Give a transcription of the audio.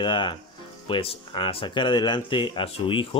Pues a sacar adelante a su hijo.